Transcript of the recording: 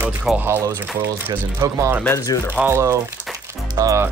What to call holos or foils, because in Pokemon and MetaZoo, they're holo.